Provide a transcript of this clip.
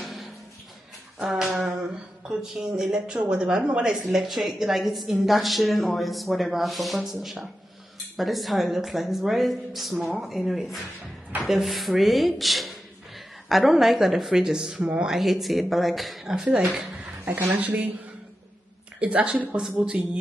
Cooking, electro, whatever. I don't know whether it's electric, like it's induction or it's whatever. I've forgotten, sha. But this is how it looks like. It's very small. Anyways, the fridge. I don't like that the fridge is small. I hate it, but like I feel like I can actually, it's actually possible to